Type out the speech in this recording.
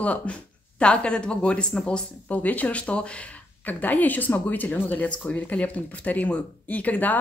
Так от этого горестно полвечера, что когда я еще смогу видеть Алену Долецкую, великолепную, неповторимую, и когда